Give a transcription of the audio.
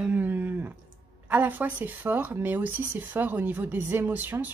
À la fois c'est fort, mais aussi c'est fort au niveau des émotions.